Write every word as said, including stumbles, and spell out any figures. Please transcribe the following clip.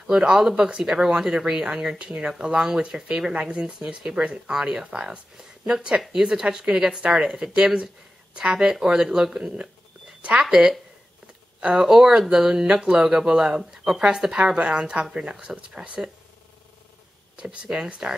Load all the books you've ever wanted to read on your, to your Nook, along with your favorite magazines, newspapers, and audio files. Nook tip: use the touchscreen to get started. If it dims, tap it or the logo, tap it, uh, or the Nook logo below, or press the power button on top of your Nook. So let's press it. Tips getting started.